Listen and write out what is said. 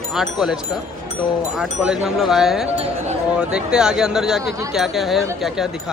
Art college का। तो art college में हम लोग आए हैं और देखते हैं आगे अंदर जाके कि क्या क्या है, क्या क्या दिखा।